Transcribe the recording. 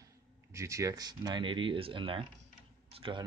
GTX 980 is in there. Let's go ahead.